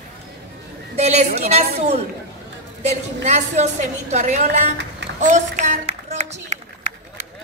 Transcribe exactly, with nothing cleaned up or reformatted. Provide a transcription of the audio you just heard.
De la esquina azul del gimnasio Semito Arreola, Oscar Rochín.